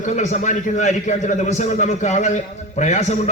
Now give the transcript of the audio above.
ദുഃഖങ്ങൾ സമ്മാനിക്കുന്നതായിരിക്കാം. ചില ദിവസങ്ങൾ നമുക്ക് ആകെ പ്രയാസമുണ്ടാ.